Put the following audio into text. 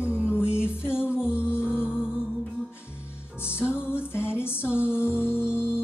We feel warm, so that is all.